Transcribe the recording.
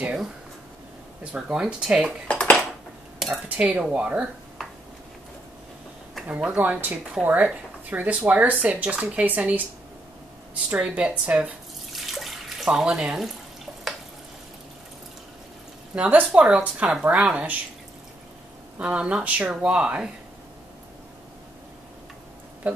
Do is we're going to take our potato water and we're going to pour it through this wire sieve just in case any stray bits have fallen in. Now this water looks kind of brownish, and I'm not sure why. But